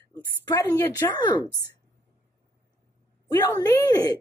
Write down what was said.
spreading your germs. We don't need it.